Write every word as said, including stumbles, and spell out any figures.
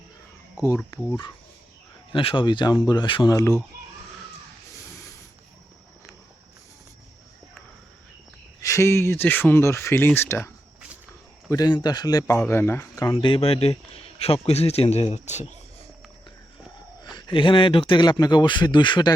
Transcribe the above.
কর্পূর, এখানে সবই জাম্বুরা, সোনালু। সেই যে সুন্দর ফিলিংসটা, ওইটা কিন্তু আসলে পাওয়া যায় না, কারণ day by day সব কিছুই চেঞ্জ হয়ে যাচ্ছে। এখানে ঢুকতে গেলে আপনাকে অবশ্যই দুইশো টাকা।